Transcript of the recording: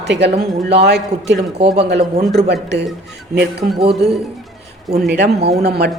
வார்த்தைகளும் உள்ளாய் குத்திடும் கோபங்களும் ஒன்றுபட்டு நிற்கும்போது உன்னிடம் மௌனம் மட்டும்.